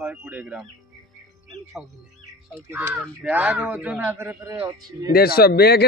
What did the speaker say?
120 ଗ୍ରାମ। 6 kilo, 120 ଗ୍ରାମ। Bag ଓଜନ ଆଧାରେ ଫେରେ ଅଛି। 150 ବ୍ୟାଗ।